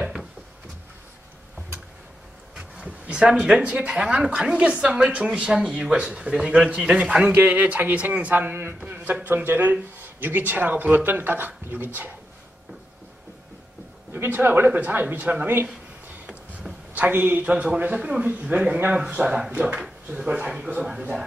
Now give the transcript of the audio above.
이 사람이 이런 식의 다양한 관계성을 중시한 이유가 있어요. 그래서 이런 관계의 자기 생산적 존재를 유기체라고 불렀던 까닭, 유기체. 유기체가 원래 그렇잖아요. 유기체라는 놈이 자기 존속을 위해서 끊임없이 주변의 영향을 흡수하잖아요. 그죠? 그래서 그걸 자기 것으로 만들잖아요.